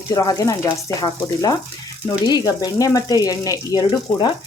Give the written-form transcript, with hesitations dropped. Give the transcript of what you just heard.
ಇರೋ ಹಾಗೆ ನಾನು ಜಾಸ್ತಿ ಹಾಕೋದಿಲ್ಲ. ನೋಡಿ, ಈಗ ಬೆಣ್ಣೆ ಮತ್ತು ಎಣ್ಣೆ ಎರಡೂ ಕೂಡ.